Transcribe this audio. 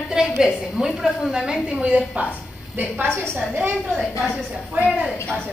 Tres veces, muy profundamente y muy despacio. Despacio hacia adentro, despacio hacia afuera, despacio.